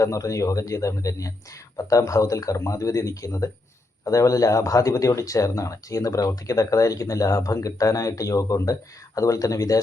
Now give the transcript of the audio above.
എന്ന് പറഞ്ഞ യോഗം ചെയ്താണ് കന്യ. 10-ാം ഭാവത്തിൽ കർമാധിപതി നിൽക്കുന്നത്. അതേപോലെ ലാഭാധിപതിയോട് ചേർന്നാണ് ചെയ്യുന്ന പ്രവൃത്തിക്ക് തക്കതായിരിക്കുന്ന ലാഭം കിട്ടാനായിട്ട് യോഗമുണ്ട്. അതുപോലെ തന്നെ വിദേശ.